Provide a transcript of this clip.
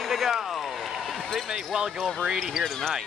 To go. They may well go over 80 here tonight.